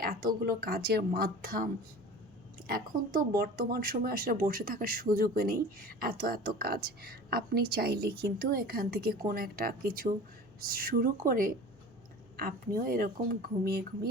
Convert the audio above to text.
এতগুলো কাজের মাধ্যম। এখন তো বর্তমান সময়ে আসলে বসে থাকার সুযোগও নেই, এত এত কাজ। আপনি চাইলে কিন্তু এখান থেকে কোনো একটা কিছু শুরু করে আপনিও এরকম ঘুমিয়ে ঘুমিয়ে।